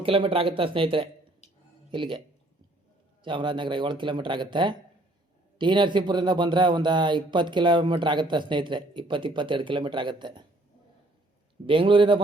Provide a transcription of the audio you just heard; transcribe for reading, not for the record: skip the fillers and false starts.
Kilometre ಆಗುತ್ತೆ ಸ್ನೇಹಿತರೆ. ಇಲ್ಲಿಗೆ ಚಾಮರಾಜನಗರ 7 ಕಿಲೋಮೀಟ್ರ್ ಆಗುತ್ತೆ. ಟಿ ನರಸೀಪುರದಿಂದ ಬಂದರೆ ಒಂದು 20 ಕಿಲೋಮೀಟ್ರ್ ಆಗುತ್ತೆ ಸ್ನೇಹಿತರೆ, 20-22 ಕಿಲೋಮೀಟ್ರ್ ಆಗುತ್ತೆ. ಬೆಂಗಳೂರಿಂದ.